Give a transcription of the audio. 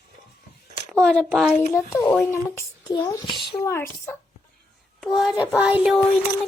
Bu arabayla da oynamak isteyen kişi varsa bu arabayla oynamak.